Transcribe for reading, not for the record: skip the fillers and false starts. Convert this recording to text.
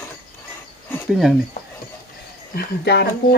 เป็นอย่างนี้ จานปู